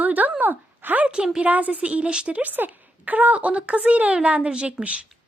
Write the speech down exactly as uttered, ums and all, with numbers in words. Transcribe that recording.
Duydun mu? Her kim prensesi iyileştirirse kral onu kızıyla evlendirecekmiş.